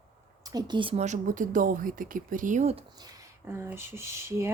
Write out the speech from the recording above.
Якийсь може бути довгий такий період. Що ще?